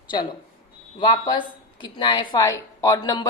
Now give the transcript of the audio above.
चलो वापस कितना है 5, ऑड नंबर।